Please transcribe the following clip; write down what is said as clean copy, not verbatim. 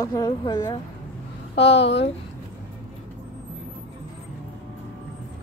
Oh.